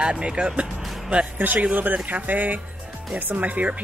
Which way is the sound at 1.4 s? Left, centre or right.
Right.